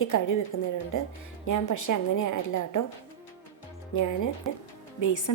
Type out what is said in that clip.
കഴുകി വെക്കുന്നവരുണ്ട്. ഞാൻ പക്ഷേ അങ്ങനെ അല്ല കേട്ടോ. ഞാൻ ബേസൻ.